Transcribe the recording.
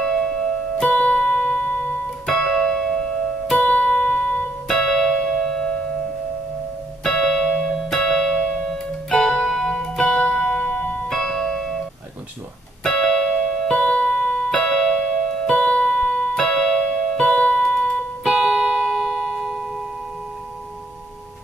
Aí continua.